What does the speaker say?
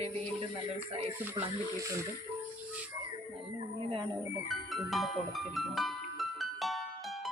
വീണ്ടും നല്ലൊരു size plum കിട്ടിയിട്ടുണ്ട്. നല്ല ഉള്ളിലാണ് അവരുടെ ഇതിന് കൊടുത്തിരിക്കുന്നത്.